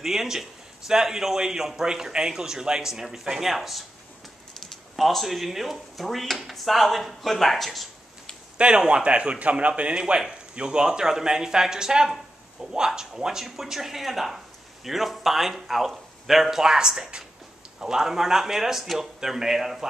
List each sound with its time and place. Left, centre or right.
0.0 s speech: centre
8.5 s speech: centre